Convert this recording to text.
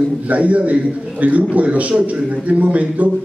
La ida del grupo de los ocho en aquel momento.